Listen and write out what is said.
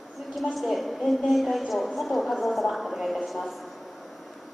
続きまして、連盟会長佐藤和夫様、お願いいたします。